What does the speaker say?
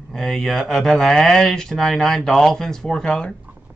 A Bellage to 99 Dolphins, 4-color.